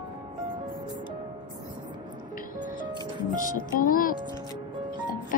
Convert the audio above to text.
I'm gonna shut that up. Put that